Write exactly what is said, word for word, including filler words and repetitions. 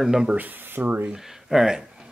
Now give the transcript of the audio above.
Number three. All right.